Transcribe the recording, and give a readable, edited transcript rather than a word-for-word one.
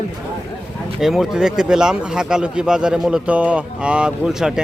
এই মুহূর্তে দেখতে পেলাম হাকালুকি বাজারে মূলত গুলশা।